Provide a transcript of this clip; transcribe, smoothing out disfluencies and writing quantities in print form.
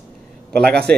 But like I said,